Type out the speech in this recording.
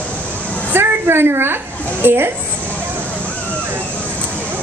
Third runner-up is